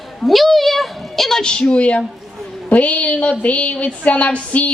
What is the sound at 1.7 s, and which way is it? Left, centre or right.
A woman's voice, left.